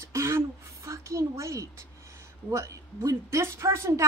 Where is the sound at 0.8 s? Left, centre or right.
Right.